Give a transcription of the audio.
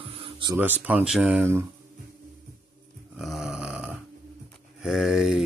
So let's punch in, hey.